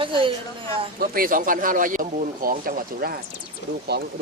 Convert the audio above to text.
ก็คือเรือ เมื่อปี 2500 สมบูรณ์ของจังหวัดสุราษฎร์ดูของ